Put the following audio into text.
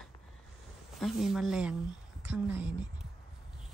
มีแมลงข้างในนี่